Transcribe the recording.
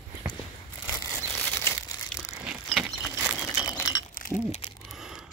Ooh.